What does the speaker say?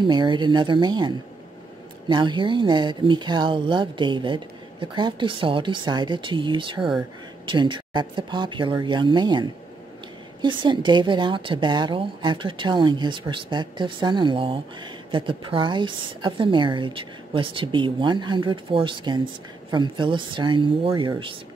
Married another man. Now, hearing that Michal loved David, the crafty Saul decided to use her to entrap the popular young man. He sent David out to battle after telling his prospective son-in-law that the price of the marriage was to be 100 foreskins from Philistine warriors.